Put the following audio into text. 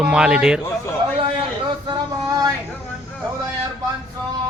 माल है ढेर। 14,200 रुपये, 14,500।